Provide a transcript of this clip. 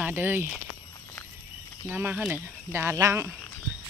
दै ना मा होनो दालां।